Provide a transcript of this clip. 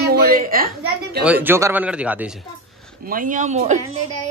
Joker बनकर दिखा दे इसे। मैया मोरे।